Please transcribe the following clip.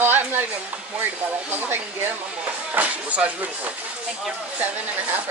I'm not even worried about that. As long as I can get them, I'm all right. What size you looking for? Thank you. 7.5.